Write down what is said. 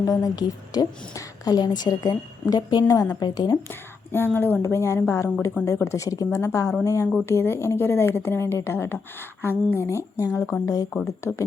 കൊണ്ടുവന്ന ഗിഫ്റ്റ് കല്യാണ ചെറുക്കന്റെ പെണ്ണ് വന്നപ്പോഴത്തേനും ഞങ്ങൾ കൊണ്ടുപോയി, ഞാനും പാറുവും കൂടി കൊണ്ടുപോയി കൊടുത്തു. ശരിക്കും പറഞ്ഞാൽ പാറുവിനെ ഞാൻ കൂട്ടിയത് എനിക്കൊരു ധൈര്യത്തിന് വേണ്ടിയിട്ടാണ് കേട്ടോ. അങ്ങനെ ഞങ്ങൾ കൊണ്ടുപോയി കൊടുത്തു. പിന്നെ.